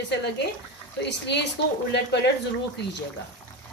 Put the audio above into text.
से लगे, तो इसलिए इसको उलट पलट ज़रूर कीजिएगा।